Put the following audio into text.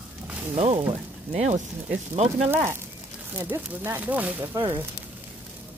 Lord, now it's smoking a lot. Now this was not doing this at first.